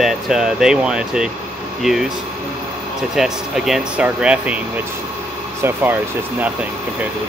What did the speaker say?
That they wanted to use to test against our graphene, which so far is just nothing compared to the